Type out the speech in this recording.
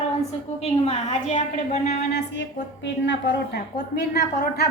અંશુ કુકિંગમાં આજે આપણે બનાવવાના છીએ કોથમીરના પરોઠા. કોથમીરના પરોઠા.